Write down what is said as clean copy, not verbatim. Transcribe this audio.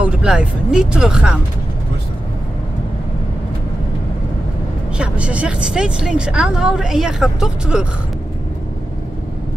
Blijven, niet teruggaan. Rustig. Ja, maar ze zegt steeds links aanhouden en jij gaat toch terug.